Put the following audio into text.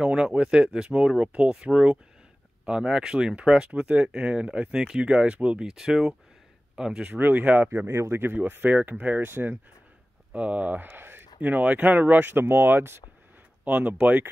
Donut with it. This motor will pull through. I'm actually impressed with it, and I think you guys will be too. I'm just really happy I'm able to give you a fair comparison. You know, I kind of rushed the mods on the bike.